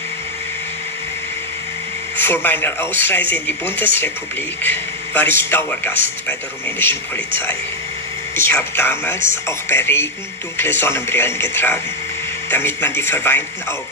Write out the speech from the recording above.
Vor meiner Ausreise in die Bundesrepublik war ich Dauergast bei der rumänischen Polizei. Ich habe damals auch bei Regen dunkle Sonnenbrillen getragen, damit man die verweinten Augen